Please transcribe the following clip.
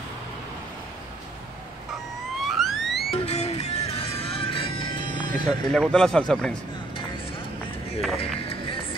¿Y le gusta la salsa, Prince? Sí.